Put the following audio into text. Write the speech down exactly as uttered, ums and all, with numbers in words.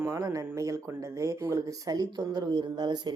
நன்மைகள் கொண்டது. உங்களுக்கு சளி தொந்தரவு இருந்தாலும் சரி.